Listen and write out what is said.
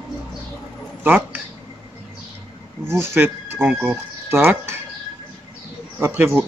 Tac. Vous faites encore tac. Après vous